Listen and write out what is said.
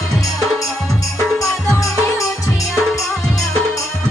ପାଦ ହେଉଛି।